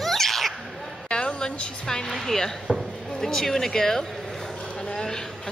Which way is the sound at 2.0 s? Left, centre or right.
Centre.